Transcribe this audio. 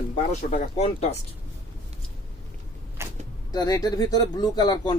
1200 টাকা কন্ট্রাস্ট। এটা রেটের ভিতরে ব্লু কালার।